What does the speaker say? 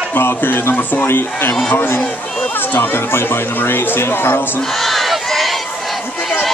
Ball carrier number 40, Evan Harding. Stopped on the play by number 8, Sam Carlson.